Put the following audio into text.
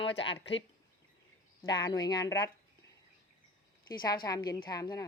ว่าจะอัดคลิป ด่าหน่วยงานรัฐ ที่เช้าชามเย็นชามซะหน่อย